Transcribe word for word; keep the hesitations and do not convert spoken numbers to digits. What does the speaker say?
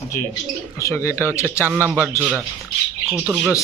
জি। দর্শক, এটা হচ্ছে চার নাম্বার জোড়া কবুতরগুলো।